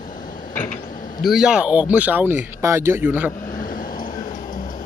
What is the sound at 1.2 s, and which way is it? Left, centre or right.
Speech, centre.